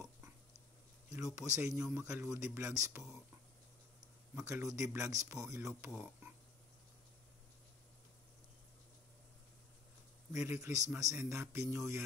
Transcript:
Hello po sa inyo, Makalodi Vlogs po. Makalodi Vlogs po, hello po. Merry Christmas and Happy New Year.